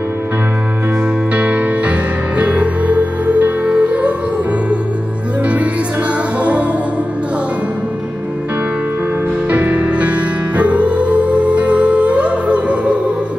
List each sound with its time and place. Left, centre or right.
1.3 s music: right
9.5 s music: right